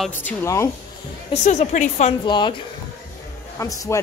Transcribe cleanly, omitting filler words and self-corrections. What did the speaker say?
Too long. This is a pretty fun vlog. I'm sweating.